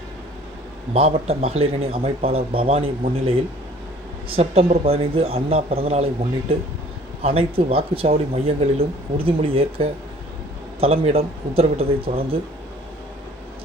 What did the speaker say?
மாவட்ட மகளிரணி அமைப்பாளர் பவானி முன்னிலையில் செப்டம்பர் 15 அண்ணா பிறந்தநாளை முன்னிட்டு அனைத்து வாக்குச்சாவடி மையங்களிலும் உறுதிமொழி ஏற்க தலைமையிடம் உத்தரவிட்டதைத் தொடர்ந்து.